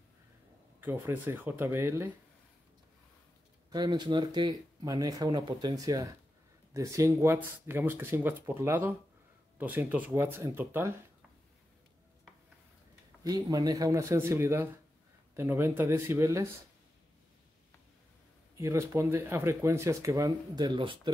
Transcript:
que ofrece JBL. Cabe mencionar que maneja una potencia de 100 watts, digamos que 100 watts por lado, 200 watts en total, y maneja una sensibilidad de 90 decibeles y responde a frecuencias que van de los